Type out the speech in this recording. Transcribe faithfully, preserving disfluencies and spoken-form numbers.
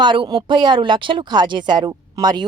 సుమారు ముప్పై ఆరు లక్షలు కాజేశారు. మరియు.